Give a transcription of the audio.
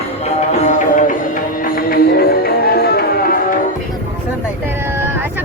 तर अशा.